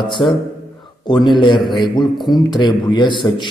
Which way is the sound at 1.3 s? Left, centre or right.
Centre.